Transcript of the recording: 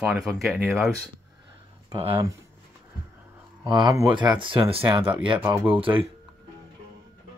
Find if I can get any of those. But I haven't worked out how to turn the sound up yet, but I will do.